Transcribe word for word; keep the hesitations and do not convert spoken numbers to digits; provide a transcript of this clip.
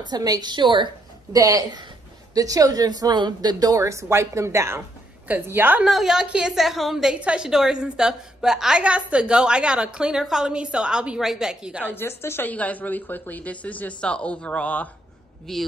To make sure that the children's room, the doors, wipe them down. Because y'all know y'all kids at home, they touch doors and stuff. But I got to go. I got a cleaner calling me, so I'll be right back, you guys. So just to show you guys really quickly, this is just the overall view.